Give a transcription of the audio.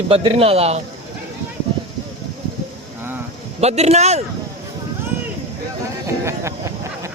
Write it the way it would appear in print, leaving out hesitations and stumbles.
బద్రీనాథా? Badrinath.